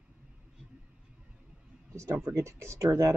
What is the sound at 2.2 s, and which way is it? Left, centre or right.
Speech, right.